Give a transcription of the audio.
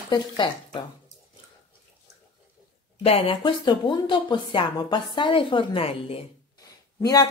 Perfetto. Bene, a questo punto possiamo passare ai fornelli. Mi